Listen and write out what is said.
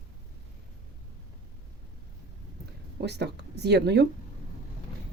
Ось так з'єдную.